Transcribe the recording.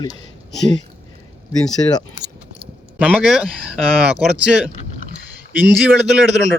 ഇത് ഇൻസ്റ്റയിലിടാം. നമുക്ക് കുറച്ച് ഇഞ്ചി വെളുത്തുള്ളി എടുത്തിട്ടുണ്ട്.